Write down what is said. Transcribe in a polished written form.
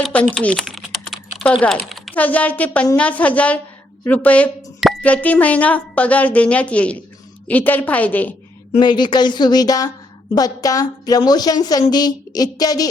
25. पगार 1000 ते 50,000 रुपये प्रति महिना पगार देण्यात येईल. इतर फायदे: मेडिकल सुविधा, भत्ता, प्रमोशन संधी इत्यादी.